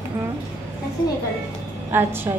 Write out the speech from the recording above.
ऐसे नहीं करे। अच्छा।